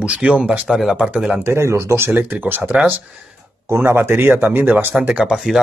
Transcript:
Combustión va a estar en la parte delantera y los dos eléctricos atrás, con una batería también de bastante capacidad.